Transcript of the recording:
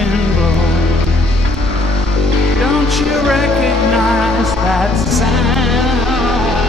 Blow. Don't you recognize that sound?